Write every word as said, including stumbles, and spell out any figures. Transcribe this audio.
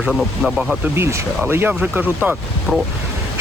Бажано набагато більше. Але я вже кажу так про.